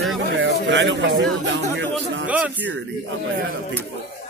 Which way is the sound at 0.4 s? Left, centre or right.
Right.